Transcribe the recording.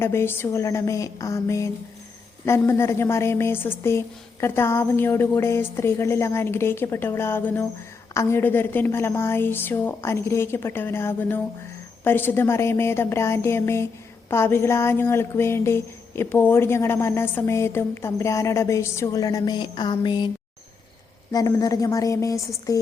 അപേക്ഷിച്ചു കൊള്ളണമേ. ആമേൻ. നന്മ നിറഞ്ഞ മറിയമേ സ്വസ്തി, കർത്താവ് അങ്ങയോടുകൂടെ സ്ത്രീകളിൽ അങ്ങ് അനുഗ്രഹിക്കപ്പെട്ടവളാകുന്നു. അങ്ങയുടെ ഉദരത്തിൻ ഫലമായി ഈശോ അനുഗ്രഹിക്കപ്പെട്ടവനാകുന്നു. പരിശുദ്ധ മറിയമേ തമ്പുരാന്റെ അമ്മേ, പാപികളായ ഞങ്ങൾക്ക് വേണ്ടി ഇപ്പോഴും ഞങ്ങളുടെ മരണസമയത്തും തമ്പുരാനോട് അപേക്ഷിച്ചു കൊള്ളണമേ. ആമേൻ. നന്മ നിറഞ്ഞ മറിയമേ സ്വസ്തി.